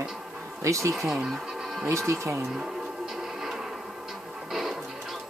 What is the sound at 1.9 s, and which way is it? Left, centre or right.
Speech, right.